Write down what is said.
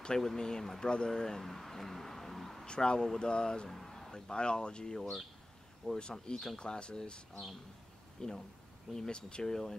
Play with me and my brother and travel with us and like biology or some econ classes, you know, when you miss material.